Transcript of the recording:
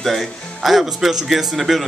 Today, I have a special guest in the building.